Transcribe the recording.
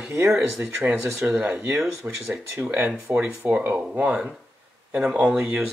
Here is the transistor that I used, which is a 2N4401, and I'm only using